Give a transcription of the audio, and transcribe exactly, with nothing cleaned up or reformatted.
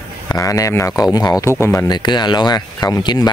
À, anh em nào có ủng hộ thuốc bên mình thì cứ alo ha, không chín ba.